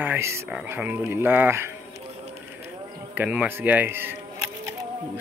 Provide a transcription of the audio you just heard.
Guys, alhamdulillah. Ikan mas guys.